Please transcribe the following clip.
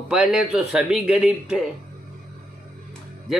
पहले तो सभी गरीब थे। जब।